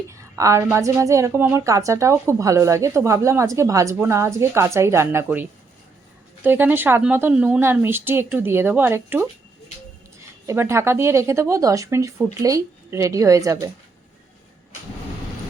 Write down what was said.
আর মাঝে মাঝে এরকম আমার কাঁচাটাও খুব ভালো লাগে। তো ভাবলাম আজকে ভাজবো না, আজকে কাঁচাই রান্না করি। তো এখানে স্বাদ মতো নুন আর মিষ্টি একটু দিয়ে দেবো আর একটু। এবার ঢাকা দিয়ে রেখে দেবো, 10 মিনিট ফুটলেই রেডি হয়ে যাবে।